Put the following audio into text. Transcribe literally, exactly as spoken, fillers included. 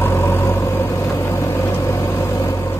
(no speech)